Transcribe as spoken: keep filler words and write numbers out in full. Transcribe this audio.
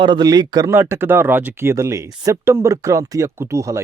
ವಾರದಲ್ಲಿ ಕರ್ನಾಟಕದ ರಾಜಕೀಯದಲ್ಲಿ ಸೆಪ್ಟೆಂಬರ್ ಕ್ರಾಂತಿಯ ಕುತೂಹಲ.